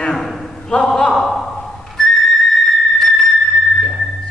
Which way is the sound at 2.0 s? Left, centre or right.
Centre.